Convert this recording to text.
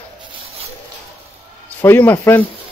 It's for you, my friend.